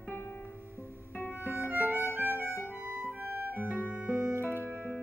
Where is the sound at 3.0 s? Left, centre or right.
Right.